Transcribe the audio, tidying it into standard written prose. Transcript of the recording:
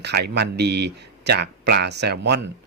ไขมันดีจากปลาแซลมอน